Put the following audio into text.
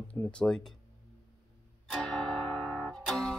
And it's like.